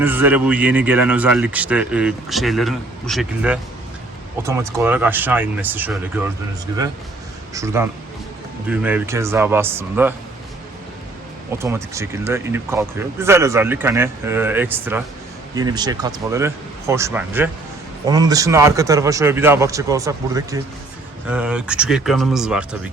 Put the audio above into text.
Üzere bu yeni gelen özellik işte şeylerin bu şekilde otomatik olarak aşağı inmesi, şöyle gördüğünüz gibi. Şuradan düğmeye bir kez daha bastığımda otomatik şekilde inip kalkıyor. Güzel özellik, hani ekstra yeni bir şey katmaları hoş bence. Onun dışında arka tarafa şöyle bir daha bakacak olsak buradaki küçük ekranımız var tabii.